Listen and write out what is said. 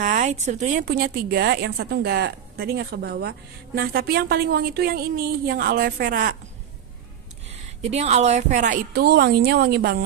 Sebetulnya punya tiga, yang satu nggak, tadi nggak kebawa. Nah, tapi yang paling wangi itu yang ini, yang aloe vera. Jadi yang aloe vera itu wanginya wangi banget.